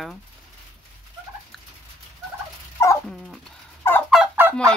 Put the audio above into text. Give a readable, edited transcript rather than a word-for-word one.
Вот. Мой.